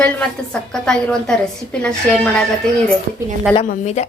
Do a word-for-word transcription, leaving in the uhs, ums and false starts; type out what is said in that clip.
ಮತ್ತು ಸಖತ್ತಾಗಿರುವಂಥ ರೆಸಿಪಿನ share ಮಾಡಾಕತ್ತೀನಿ. Recipe ನಂದಲ್ಲ, ಮಮ್ಮಿದ.